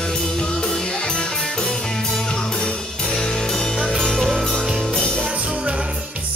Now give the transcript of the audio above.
That's right.